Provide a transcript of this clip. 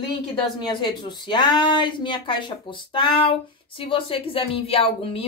Link das minhas redes sociais, minha caixa postal. Se você quiser me enviar algum mimo,